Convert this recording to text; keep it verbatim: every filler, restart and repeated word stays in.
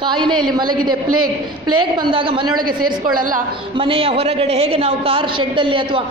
ಕಾಯಿಲೆಯಲ್ಲಿ ಮಲಗಿದೆ, plague. Plague ಬಂದಾಗ ಮನೆಯೊಳಗೆ ಸೇರಿಸ್ಕೊಳ್ಳಲ್ಲ, ಮನೆಯ ಹೊರಗಡೆ ಹೇಗೆ ನಾವು ಕಾರ್ ಶೆಡ್ಡಲ್ಲಿ ಅಥವಾ.